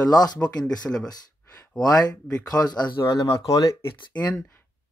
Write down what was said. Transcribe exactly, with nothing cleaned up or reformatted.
The last book in the syllabus. Why? Because, as the ulama call it, it's in